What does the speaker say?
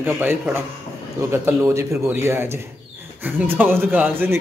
कहा बाहर खड़ा हूँ, तो वो कहता लो जी फिर गोली आया जी। तो वो दुकान से।